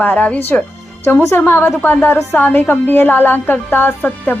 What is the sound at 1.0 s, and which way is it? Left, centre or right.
A woman's voice, left.